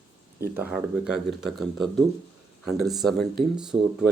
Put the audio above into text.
ಈತ ಹಾಡಬೇಕಾಗಿರ್ತಕ್ಕಂಥದ್ದು 117. So 12.